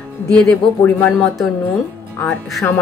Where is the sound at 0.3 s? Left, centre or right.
Centre.